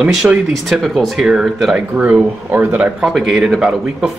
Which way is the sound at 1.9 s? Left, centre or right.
Right.